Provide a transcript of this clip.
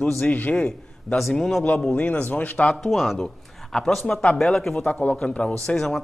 Dos IG, das imunoglobulinas, vão estar atuando. A próxima tabela que eu vou estar colocando para vocês é uma